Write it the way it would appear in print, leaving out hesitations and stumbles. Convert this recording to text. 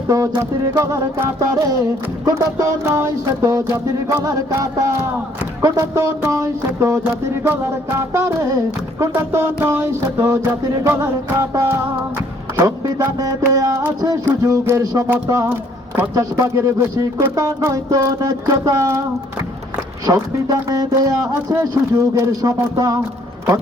তো জাতির গলার কাটা রে, কোটা তো নয় সে তো জাতির গলার কাটা, কোটা তো নয় সে তো জাতির গলার কাটা রে, কোটা তো নয় সে তো জাতির গলার কাটা। সংবিধানে দেয়া আছে সুযোগের সমতা, 50 ভাগের বেশি কোটা নয় তো ন্যায্যতা। সংবিধানে দেয়া আছে সুযোগের সমতা।